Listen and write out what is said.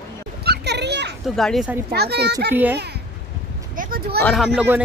क्या कर रही है? तो गाड़ी सारी पार्क हो चुकी है और हम लोगों ने।